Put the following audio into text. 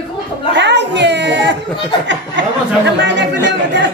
هيا الله على كل.